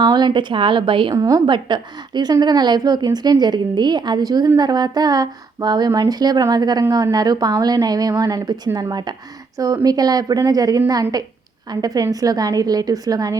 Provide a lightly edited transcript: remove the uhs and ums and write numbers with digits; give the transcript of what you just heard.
పాములంటే చాలా భయము. బట్ రీసెంట్గా నా లైఫ్లో ఒక ఇన్సిడెంట్ జరిగింది. అది చూసిన తర్వాత బాబోయ్ మనుషులే ప్రమాదకరంగా ఉన్నారు, పాములే నయమేమో అని అనిపించింది అనమాట. సో మీకు ఎలా ఎప్పుడైనా జరిగిందా అంటే ఫ్రెండ్స్లో కానీ రిలేటివ్స్లో కానీ?